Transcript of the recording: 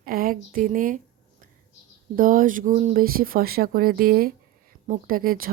একদিনে 10 গুণ বেশি ফর্সা করে দিয়ে মুখটাকে।